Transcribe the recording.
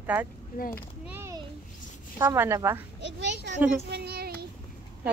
Nee. Nee. Tama na ba? Ik weet altijd wanneer hij...